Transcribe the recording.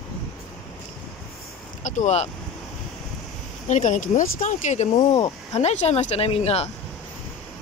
あとは、何かね、友達関係でも離れちゃいましたね、みんな。